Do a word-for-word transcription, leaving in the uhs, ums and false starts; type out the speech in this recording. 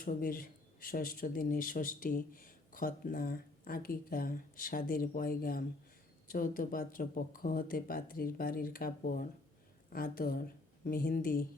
প্রসবের ষষ্ঠ দিনে ষষ্ঠী, খতনা, আকিকা, সাদের পয়গাম, চৌথ পাত্র পক্ষ হতে পাত্রীর বাড়ির কাপড়, আতর, মেহেন্দি।